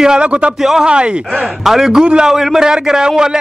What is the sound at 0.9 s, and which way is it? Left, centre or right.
Speech, right.